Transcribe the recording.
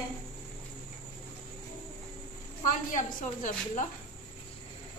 हाँ जी, अब सो जा अब्दुल्ला।